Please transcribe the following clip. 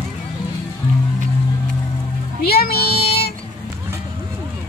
Yummy!